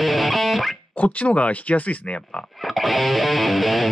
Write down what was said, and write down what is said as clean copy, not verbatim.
こっちのが弾きやすいですね、やっぱ。